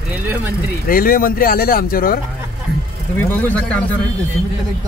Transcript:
Railway मंत्री. Railway मंत्री आलेले आमच्याबरोबर. तुम्ही बघू शकता आमच्यावर.